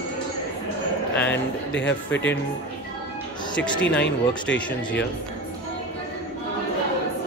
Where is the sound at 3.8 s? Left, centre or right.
Centre.